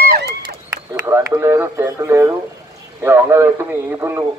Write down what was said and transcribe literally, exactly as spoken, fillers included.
మీ front లేదు, tent లేదు, మీ వంగ పెట్టి మీ ఈపులు.